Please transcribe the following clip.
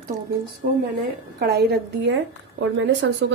तो अब इसको मैंने कढ़ाई रख दी है और मैंने सरसों का।